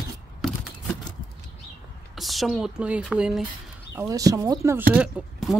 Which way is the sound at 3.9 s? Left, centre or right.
Centre.